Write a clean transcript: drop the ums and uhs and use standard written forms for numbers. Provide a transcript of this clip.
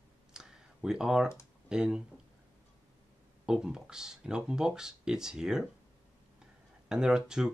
We are in OpenBox. In OpenBox, it's here, and there are two